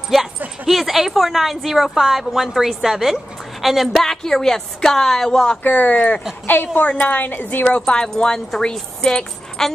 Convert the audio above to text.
Yes, he is A4905137. And then back here we have Skywalker, A4905136. And